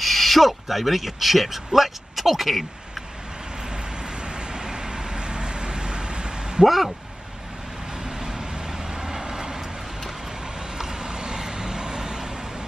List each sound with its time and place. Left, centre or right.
0.0 s speech: centre
3.6 s vehicle: right
6.6 s speech: centre
7.9 s vehicle: right